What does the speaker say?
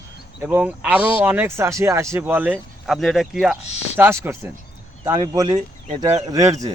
এবং আরও অনেক চাষি আসে বলে আপনি এটা কি চাষ করছেন, তা আমি বলি এটা রেড।